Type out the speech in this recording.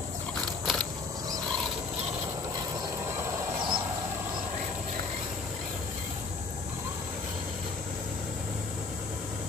(no speech)